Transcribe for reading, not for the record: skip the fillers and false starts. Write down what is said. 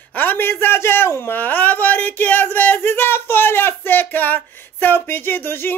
Amizade é uma árvore que às vezes a folha seca. São pedidos de